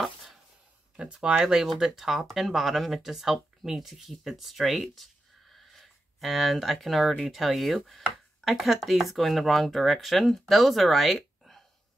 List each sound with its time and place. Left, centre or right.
0.9 s speech: right
1.6 s speech: centre